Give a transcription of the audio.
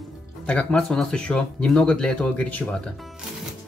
Так как масло у нас еще немного для этого горячевато.